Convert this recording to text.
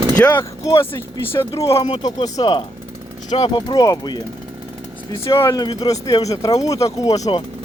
Як косить 52 мотокоса? Ща попробуємо. Спеціально відростив вже траву таку, що.